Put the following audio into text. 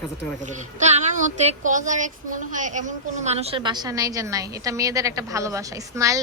1000 টাকা রাখা যাবে। তো আমার মতে কসআরএক্স মনে হয় এমন কোনো মানুষের বাসা নাই যে নাই, এটা মেয়েদের একটা ভালোবাসা। স্মাইল।